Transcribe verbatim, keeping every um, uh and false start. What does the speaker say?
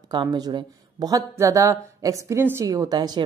काम में जुड़ें। बहुत ज़्यादा एक्सपीरियंस चाहिए होता है शेयर।